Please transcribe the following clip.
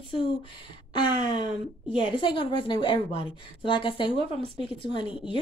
To. Yeah, this ain't gonna resonate with everybody. So like I said, whoever I'm speaking to, honey, you're